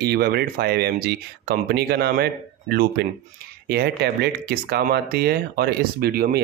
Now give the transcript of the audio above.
इवाब्रेड 5 mg। Company का नाम है लुपिन। यह टैबलेट किस काम आती है और इस वीडियो में।